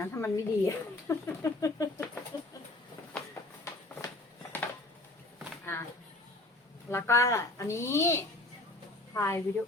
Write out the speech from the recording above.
ถ้ามันไม่ดี อ่ะ แล้วก็อันนี้ ถ่ายวิดี